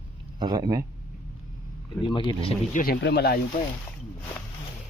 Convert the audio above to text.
Aray me. Hindi makita sa video, siyempre malayo pa eh.